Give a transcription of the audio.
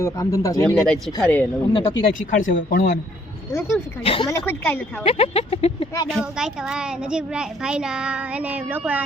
કામ ધંધા છે નહીં. એમને કઈ શીખાડે નવીન. અમને ટકી કાંઈક શીખાડશે હવે ભણવાનું. મને શું શીખવાડ્યું? મને ખુદ કાંઈ નથી આવડતું. હેલો ગાઈસ, હવે નજીબ ભાઈના એને બ્લોગમાં.